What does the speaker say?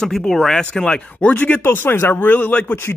Some people were asking, like, where'd you get those flames? I really like what you